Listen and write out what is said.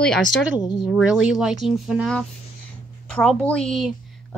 I started really liking FNAF probably